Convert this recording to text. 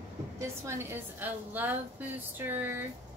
This one is a love booster.